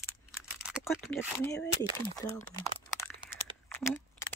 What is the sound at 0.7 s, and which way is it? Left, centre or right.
Speech, centre.